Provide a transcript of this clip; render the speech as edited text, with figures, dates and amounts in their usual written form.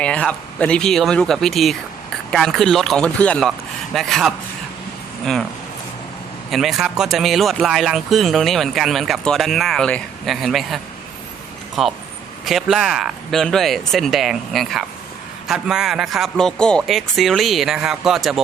นะครับอันนี้พี่ก็ไม่รู้กับวิธี การขึ้นรถของเพื่อนๆหรอกนะครับ เห็นไหมครับ ก็จะมีลวดลายรังผึ้งตรงนี้เหมือนกันเหมือนกับตัวด้านหน้าเลยนะเห็นไหมครับ ขอบ Kevlar เดินด้วยเส้นแดงนะครับ ถัดมานะครับโลโก้ X Series นะครับ ก็จะ